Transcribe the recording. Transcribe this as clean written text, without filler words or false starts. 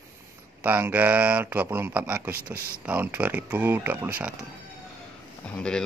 Tanggal 24 Agustus tahun 2021. Alhamdulillah.